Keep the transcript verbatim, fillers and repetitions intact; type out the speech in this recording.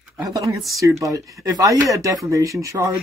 I hope I don't get sued by... If I get a defamation charge,